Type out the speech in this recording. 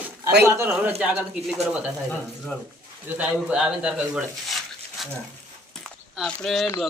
આ તો રડો ચા કરતા કેટલી કરો બધા થાય છે. જો સાહેબ આવે ને તારે કરવું પડે. આપણે.